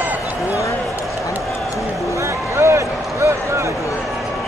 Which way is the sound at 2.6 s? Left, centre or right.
Right.